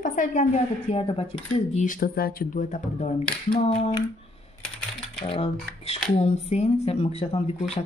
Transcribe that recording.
Pastaj janë gjëra të tjera të paqepsisë, gishtëza që duhet ta përdorim gjithmonë. Shkumsin, se më kishte thënë dikush.